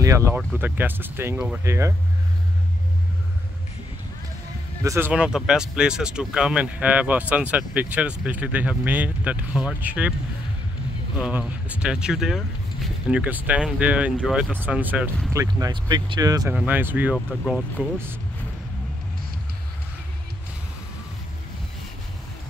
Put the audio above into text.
Allowed to the guests staying over here. This is one of the best places to come and have a sunset picture, especially they have made that heart-shaped statue there, and you can stand there, enjoy the sunset, click nice pictures and a nice view of the golf course.